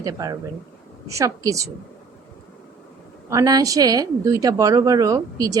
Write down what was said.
পারবেন সব কিছু। অনায়াসে দুইটা বড় বড় পিৎজা।